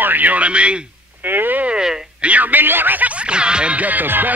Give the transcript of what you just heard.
You know what I mean? Yeah. You ever been to that? And get the best.